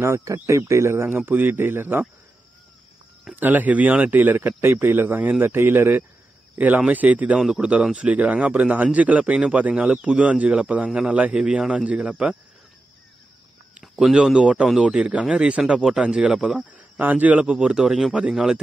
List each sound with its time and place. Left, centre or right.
0.0 s speech: right
3.3 s speech: right
7.3 s a man's voice: centre
13.7 s a man's voice: centre
17.0 s a man's voice: centre